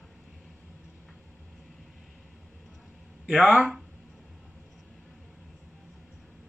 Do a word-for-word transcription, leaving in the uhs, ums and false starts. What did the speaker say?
Ja?